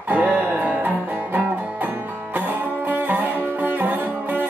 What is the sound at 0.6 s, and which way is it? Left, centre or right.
Music, right.